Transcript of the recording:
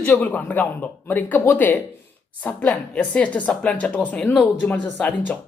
నిరుద్యోగులకు అండగా ఉందాం. మరి ఇంకా పోతే sub plan, SC ST sub plan చట్టం కోసం ఎన్నో ఉద్యమాలు చేసి సాధించాం.